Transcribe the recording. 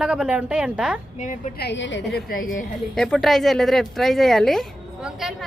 భలే ఉంటాయంట. మేము ఎప్పుడు ట్రై చేయలేదు, రేపు ట్రై చేయాలి. ఎప్పుడు ట్రై చేయలేదు, రేపు ట్రై చేయాలి. వంకాయలు.